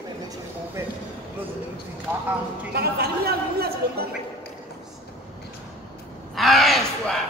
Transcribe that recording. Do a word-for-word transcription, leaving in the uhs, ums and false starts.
Open. Close the little thing. Ah, ah, Makavale umnyango, umnyango lo mntana. Nice one.